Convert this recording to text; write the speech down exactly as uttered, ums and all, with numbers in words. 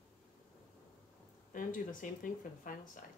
Then do the same thing for the final side.